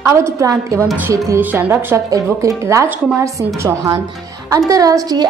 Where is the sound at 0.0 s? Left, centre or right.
Centre.